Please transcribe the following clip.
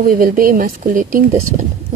We will be emasculating this one.